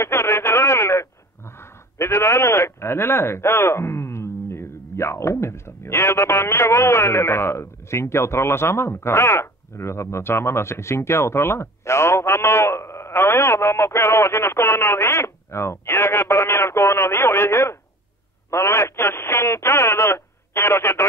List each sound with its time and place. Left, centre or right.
0.0 s radio: left
1.6 s speech: left
18.5 s radio: left